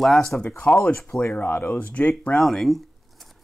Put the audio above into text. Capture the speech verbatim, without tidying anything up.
Last of the college player autos, Jake Browning.